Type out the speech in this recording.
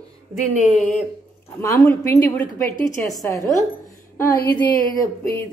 దీన్ని మామూలు పిండి ఉడికిపెట్టి చేస్తారు. ఇది.